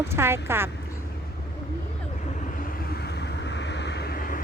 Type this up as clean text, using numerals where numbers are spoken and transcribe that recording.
กชายกลับ